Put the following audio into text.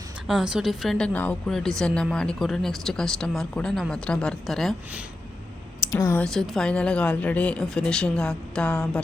So ಡಿಫ್ರೆಂಟಾಗಿ ನಾವು ಕೂಡ ಡಿಸೈನ್ನ ಮಾಡಿಕೊಟ್ರೆ ನೆಕ್ಸ್ಟ್ ಕಸ್ಟಮರ್ ಕೂಡ ನಮ್ಮ ಹತ್ರ ಬರ್ತಾರೆ. ಸೊ ಇದು ಫೈನಲಾಗಿ ಆಲ್ರೆಡಿ ಫಿನಿಶಿಂಗ್ ಆಗ್ತಾ.